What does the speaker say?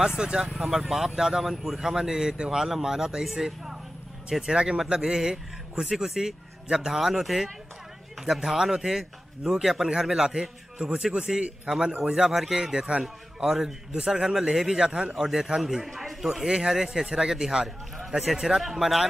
मत सोचा, हमर बाप दादा मन, पुरखा मन ये त्योहार ला मानत ऐसे। छेरछेरा के मतलब ये है, खुशी खुशी जब धान होथे, लू के अपन घर में लाथे, तो खुशी खुशी हमन ओंजरा भर के देथन और दूसर घर में लेहे भी जाथन और देथन भी। तो ये हरे छेरछेरा के तिहार। तो छेरछेरा मनाए।